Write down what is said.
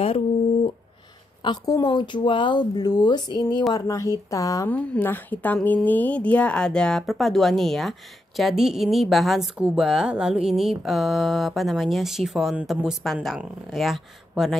Baru. Aku mau jual blus ini warna hitam. Nah, hitam ini dia ada perpaduannya ya. Jadi ini bahan scuba, lalu ini chiffon tembus pandang ya. Warna.